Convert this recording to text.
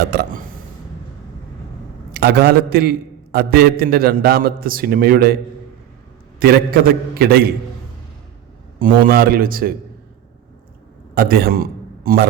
യാത്ര. അകാലത്തിൽ അദ്ദേഹത്തിന്റെ രണ്ടാമത്തെ സിനിമയുടെ തിരക്കഥക്കിടയിൽ മൂന്നാറിൽ വെച്ച് അദ്ദേഹം.